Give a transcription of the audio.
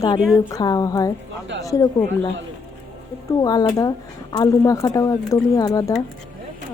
দাঁড়িয়ে খাওয়া হয়, সেরকম না, একটু আলাদা। আলু মাখাটাও একদমই আলাদা।